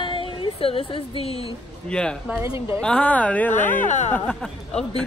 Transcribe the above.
So this is the managing director. Ah, really? Of